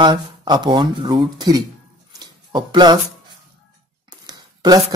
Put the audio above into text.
R upon √3 और plus.